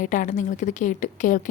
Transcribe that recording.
ആയിട്ടാണ് നിങ്ങൾക്കിത് കേൾക്കേണ്ടി.